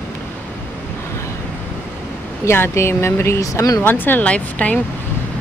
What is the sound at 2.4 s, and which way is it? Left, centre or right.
Speech, left.